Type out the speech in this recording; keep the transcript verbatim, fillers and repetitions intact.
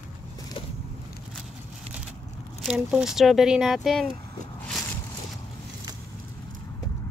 Yan pong strawberry natin.